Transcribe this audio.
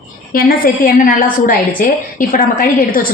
எண்ணெய் சேர்த்து எண்ணெய் நல்லா சூடாயிடுச்சு. இப்போ நம்ம கழுகி எடுத்து வச்சு.